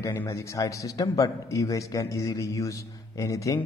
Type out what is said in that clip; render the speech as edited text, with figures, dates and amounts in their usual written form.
AniMagic's hide system, but you guys can easily use anything.